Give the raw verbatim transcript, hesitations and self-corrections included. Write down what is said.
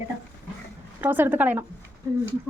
Rose എടുത്ത് കളയണം.